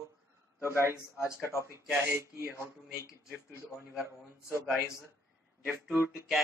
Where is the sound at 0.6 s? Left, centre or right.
Left.